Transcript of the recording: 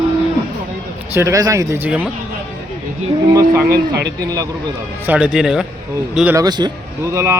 शेट, काय सांगितली याची किंमत? याची किंमत सांगायला 3.5 लाख रुपये दादा. 3.5 आहे का? हो. दुधाला कशी आहे? दुधाला.